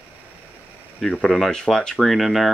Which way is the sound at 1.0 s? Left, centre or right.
Centre.